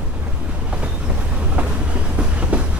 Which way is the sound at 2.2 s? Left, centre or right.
Centre.